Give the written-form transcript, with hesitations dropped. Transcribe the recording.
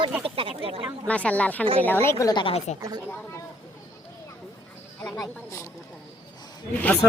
মাশাআল্লাহ, আলহামদুলিল্লাহ, অনেকগুলো টাকা হয়েছে।